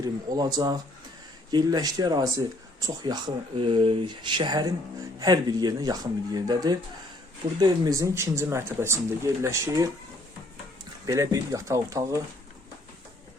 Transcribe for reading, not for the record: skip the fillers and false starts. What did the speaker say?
Olacaq. Yerləşdiyi ərazi çox yaxın, şəhərin hər bir yerinə yaxın bir yerdədir. Burada evimizin ikinci mərtəbəsində yerləşir. Belə bir yataq otağı.